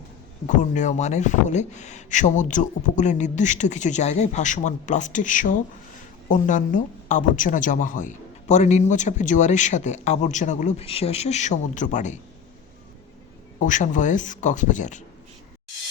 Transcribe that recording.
ঘূর্ণীয়মানের ফলে সমুদ্র উপকূলের নির্দিষ্ট কিছু জায়গায় ভাসমান প্লাস্টিক সহ অন্যান্য আবর্জনা জমা হয়। পরে নিম্নচাপে জোয়ারের সাথে আবর্জনাগুলো ভেসে আসে সমুদ্র পাড়ে। Ocean voice, Cox's Bazar.